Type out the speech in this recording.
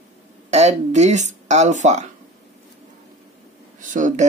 At this alpha, so